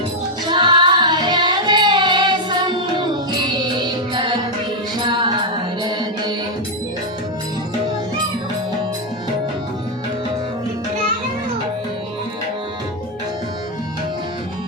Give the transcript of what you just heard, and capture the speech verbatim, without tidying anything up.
ಶಾರದೆ ಸಂಗೀತ ವಿಶಾರದೆ.